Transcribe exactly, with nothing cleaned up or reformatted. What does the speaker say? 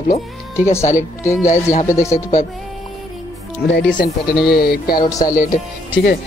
लोग, ठीक है। सैलेड गाइस यहाँ पे देख सकते हो radish and pattern, ये कैरेट सैलेड, ठीक है।